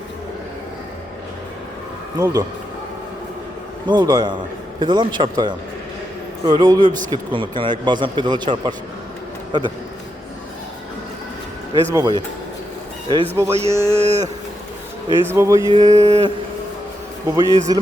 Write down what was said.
Ne oldu? Ne oldu ayağına? Pedala mı çarptı ayağın? Öyle oluyor bisiklet kullanırken ayak bazen pedala çarpar. Hadi. Ez babayı. Ez babayı. Ez babayı. Babayı ezelim.